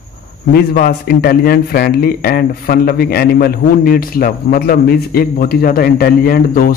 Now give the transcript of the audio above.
Miz was intelligent, friendly and fun loving animal who needs love. मतलब मिज एक बहुत ही ज़्यादा इंटेलिजेंट, दोस्त।